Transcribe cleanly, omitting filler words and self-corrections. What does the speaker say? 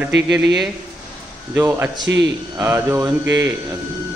के लिए जो अच्छी जो इनके।